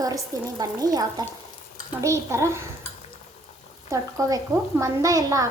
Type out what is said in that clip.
ತೋರಿಸ್ತೀನಿ ಬನ್ನಿ ಯಾವ ಥರ. ನೋಡಿ, ಈ ಥರ ತೊಟ್ಕೋಬೇಕು. ಮಂದ ಎಲ್ಲ.